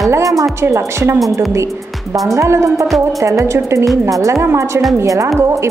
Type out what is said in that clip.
నల్లగా మార్చే లక్షణం ఉంటుంది. బంగాళదుంపతో తెల్ల జుట్టుని నల్లగా మార్చడం ఎలాగో.